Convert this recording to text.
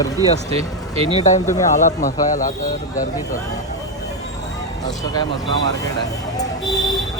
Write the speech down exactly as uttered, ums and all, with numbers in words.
गर्दी असते. Any time तुम्ही आलात म्हसळ्याला तर गर्दीच असणार. असं काय म्हसळा मार्केट आहे.